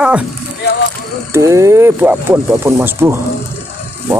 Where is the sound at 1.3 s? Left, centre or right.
Centre.